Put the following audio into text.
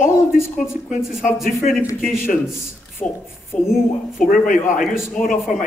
All of these consequences have different implications for wherever you are. Are you a smallholder farmer?